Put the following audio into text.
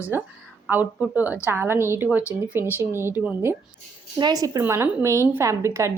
Output చాలా నీట్గా వచ్చింది, ఫినిషింగ్ నీట్గా ఉంది. గైస్, ఇప్పుడు మనం మెయిన్ ఫ్యాబ్రిక్ cut.